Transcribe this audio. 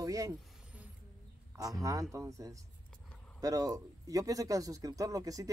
Bien. Ajá, entonces. Pero yo pienso que el suscriptor lo que sí